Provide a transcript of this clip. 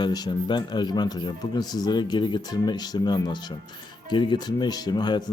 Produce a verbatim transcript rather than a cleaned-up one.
Kardeşlerim, ben Ercüment Hoca. Bugün sizlere geri getirme işlemini anlatacağım. Geri getirme işlemi hayatınızda